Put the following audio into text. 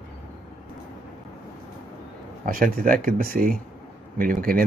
عشان تتأكد بس إيه من الإمكانيات.